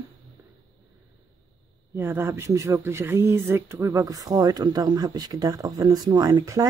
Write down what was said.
Ja, da habe ich mich wirklich riesig drüber gefreut und darum habe ich gedacht, auch wenn es nur eine kleine